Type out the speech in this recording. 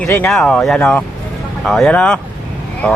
Sing ha. Oh, yan oh. Oh, yan oh.